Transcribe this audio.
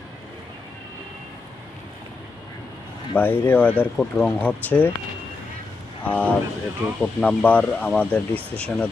বাইরে weather coat রং হচ্ছে। আর এটির কোড নাম্বার আমাদের ডিসক্রিপশনে।